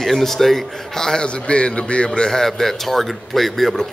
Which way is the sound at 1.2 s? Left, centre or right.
Left.